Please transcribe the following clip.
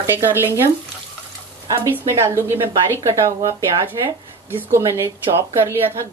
Sauté कर लेंगे हम। अब इसमें डाल दूंगी मैं बारीक कटा हुआ प्याज है जिसको मैंने चॉप कर लिया था।